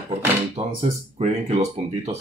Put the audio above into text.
Porque entonces cuiden que los puntitos.